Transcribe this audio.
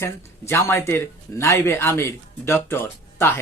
জামায়াতের নাইবে আমির ডক্টর তাহের।